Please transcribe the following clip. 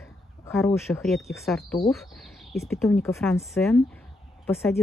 Хороших редких сортов из питомника Франсен. Посадил.